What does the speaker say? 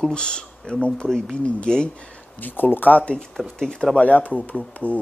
Eu não proibi ninguém de colocar, tem que trabalhar pro